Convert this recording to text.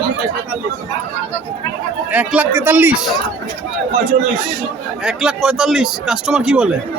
1,43,000। 1,45,000। Customer কি বলে?